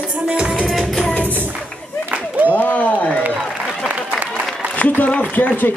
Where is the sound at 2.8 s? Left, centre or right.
Left.